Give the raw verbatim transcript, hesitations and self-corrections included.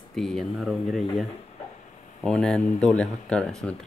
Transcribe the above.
Stenar och grejer. Och hon är en dålig hackare som är.